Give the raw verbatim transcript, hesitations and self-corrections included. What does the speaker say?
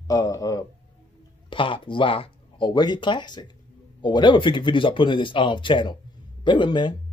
uh, uh, pop, rock, or reggae classic, or whatever freaking videos I put in this um channel. But anyway, man.